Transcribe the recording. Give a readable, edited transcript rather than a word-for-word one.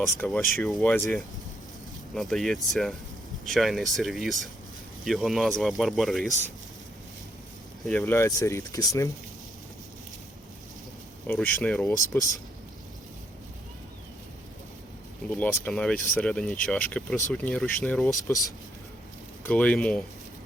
Ласка, вашій увазі надається чайний сервіз. Його назва Барбарис. Являється рідкісним. Ручний розпис. Будь ласка, навіть всередині чашки присутній ручний розпис. Клеймо.